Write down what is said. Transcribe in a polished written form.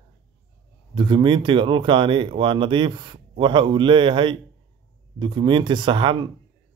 Dukumiintiga dhulkani waa nadiif, waxa uu leeyahay dukumiinti saxan.